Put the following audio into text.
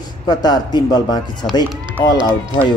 Qatar 3 बल बाँकी छँदै all out भयो।